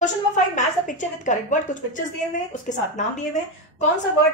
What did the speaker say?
Question number 5, match the picture with correct word. कुछ pictures दिए हुए हैं, उसके साथ नाम दिए हुए हैं, कौन सा वर्ड।